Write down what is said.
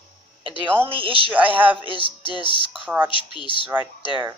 And the only issue I have is this crotch piece right there.